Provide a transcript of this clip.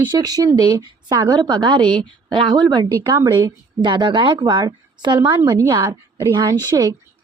Abhishek Shinde, Sagar Pagare, Rahul Bunty Kamble, Dada Gaikwad, Salman Maniyar, Rihan Shaikh.